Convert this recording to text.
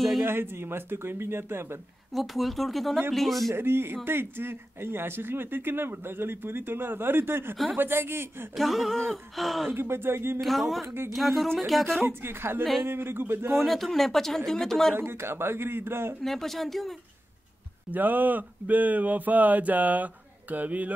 जगह है जी मस्त, कोई भी नहीं आता यहाँ पर। वो फूल तोड़ के दो ना प्लीज। अरे इतना आशिकी में इतना करना पड़ता, खाली पूरी तोड़ना। अरे तो बचाएगी। क्या बचाएगी मेरे? क्या हुआ? क्या करूं मैं, क्या करूं? खा ले मेरे को बचा। कौन है तुम? नहीं पहचानती हूँ मैं तुम्हारे को। कहाँ भाग रही इधर? नहीं पहचानती हूँ मैं। जा बेवफा जा कभी।